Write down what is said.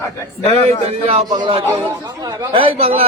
এই দাঁড়িয়ে যাও বাংলাকে, এই বাংলা।